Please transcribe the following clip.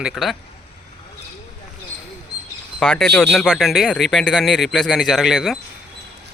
ఇక్కడ పార్ట్ అయితే original part అండి. రీపెయింట్ కానీ రీప్లేస్ కానీ జరగలేదు.